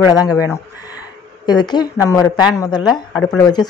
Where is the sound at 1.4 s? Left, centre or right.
Centre.